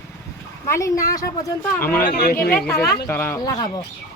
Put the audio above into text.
মালিক না আসা পর্যন্ত আমরা এখানে গেটে তালা লাগাবো।